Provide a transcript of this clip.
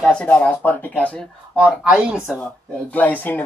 Acid or aspartic acid or ions glycine.